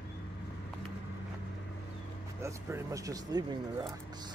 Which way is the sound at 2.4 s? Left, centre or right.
Centre.